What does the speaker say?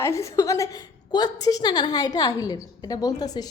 মানে করছিস না কেন? হ্যাঁ এটা আহিলের, এটা বলতেছিস।